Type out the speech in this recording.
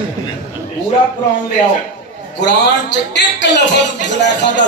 پورا قرآن لیاؤ، قرآن چ اک لفظ زلیخا دا۔